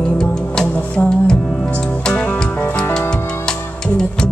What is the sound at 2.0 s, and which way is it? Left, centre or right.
Music, centre.